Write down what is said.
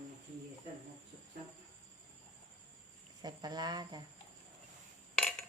ใส่ปลาร้าจ้ะ